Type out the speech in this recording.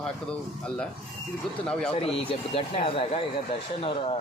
ಹಾಕೋದು ಅಲ್ಲ. ಇದು ಗೊತ್ತು ನಾವು ಯಾವ ಸರಿ, ಈಗ ಘಟನೆ ಆದಾಗ ಈಗ ದರ್ಶನ್ ಅವರ.